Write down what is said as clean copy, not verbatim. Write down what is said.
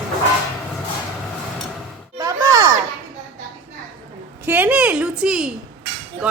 বাবা খেয়ে নে লুচি।